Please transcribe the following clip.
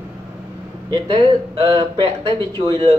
និយាយទៅពាក់ទៅវាជួយលើក។